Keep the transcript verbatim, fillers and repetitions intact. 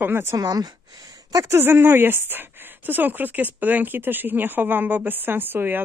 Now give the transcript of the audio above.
Przypomnę, co mam. Tak to ze mną jest. To są krótkie spodenki, też ich nie chowam, bo bez sensu. Ja